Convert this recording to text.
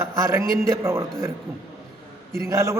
അരങ്ങിന്റെ പ്രവർത്തകർക്കും ഇരിങ്ങാലക്കുട.